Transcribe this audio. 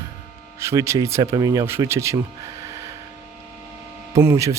Швидше і це поміняв, швидше, чим помучився.